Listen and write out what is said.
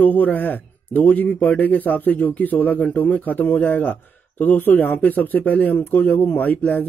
हो रहा है 2 GB per day के हिसाब से, जो कि 16 घंटों में खत्म हो जाएगा। तो दोस्तों यहाँ पे सबसे पहले हमको जब वो माई प्लान्स।